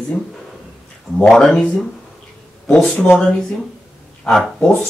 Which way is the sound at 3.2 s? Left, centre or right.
Centre.